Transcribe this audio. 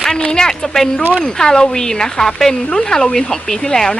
อันนี้เนี่ยจะเป็นรุ่นฮาโลวีนนะคะ เป็นรุ่นฮาโลวีนของปีที่แล้ว